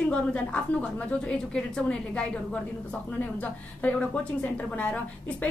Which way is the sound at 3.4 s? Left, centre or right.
Centre.